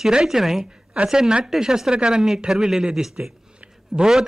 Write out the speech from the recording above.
चिरायचे नाही असे नाट्यशास्त्रकारांनी ठरविलेले दिसते. भोवत.